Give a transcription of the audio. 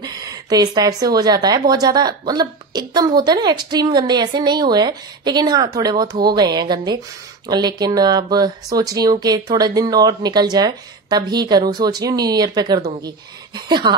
तो इस टाइप से हो जाता है। बहुत ज्यादा मतलब एकदम होता है ना एक्सट्रीम गंदे, ऐसे नहीं हुए हैं, लेकिन हाँ थोड़े बहुत हो गए हैं गंदे। लेकिन अब सोच रही हूँ कि थोड़े दिन और निकल जाए तभी करूँ, सोच रही हूँ न्यू ईयर पे कर दूंगी।